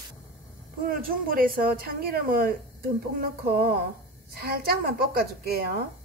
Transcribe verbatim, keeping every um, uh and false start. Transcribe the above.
불을 중불에서 참기름을 듬뿍 넣고 살짝만 볶아줄게요.